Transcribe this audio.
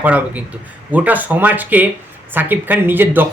হবে কিন্তু গোটা সমাজকে শাকিব খান নিজের দখল।